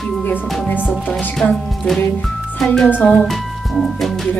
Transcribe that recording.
미국에서 보냈었던 시간들을 살려서 연기를.